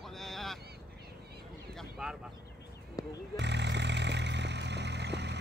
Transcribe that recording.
12 12.